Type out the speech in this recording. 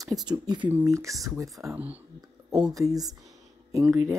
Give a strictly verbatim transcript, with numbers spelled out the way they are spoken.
It's to if you mix with um all these ingredients.